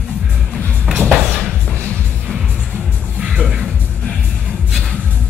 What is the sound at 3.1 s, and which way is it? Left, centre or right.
Music, centre.